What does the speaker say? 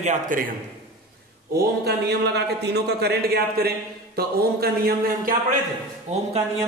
ज्ञात करें हम। ओम का नियम लगा के तीनों का करंट ज्ञात करें। तो ओम का नियम में हम क्या पढ़े थे? ओम का नियम।